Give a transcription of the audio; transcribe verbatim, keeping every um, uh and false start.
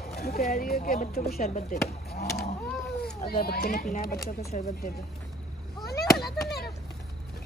वो कह रही है कि बच्चों को शरबत दे दो, अगर बच्चों ने पीना है बच्चों को शरबत दे दो। होने वाला था मेरा।